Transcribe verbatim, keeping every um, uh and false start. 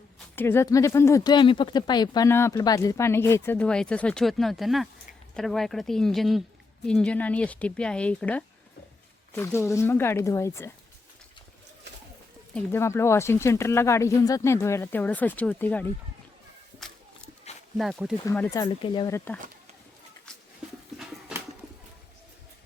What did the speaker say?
तिकडे जतमध्ये पण धुतोय आम्ही, फक्त पाईपानं आपलं बादलीत पाणी घ्यायचं, धुवायचं, स्वच्छ होत नव्हतं ना. तर बघा इकडं ते इंजन इंजन आणि S T P आहे इकडं, ते जोडून मग गाडी धुवायचं. एकदम आपलं वॉशिंग सेंटरला गाडी घेऊन जात नाही धुवायला, तेवढं स्वच्छ होते गाडी. दाखवते तुम्हाला चालू केल्यावर आता.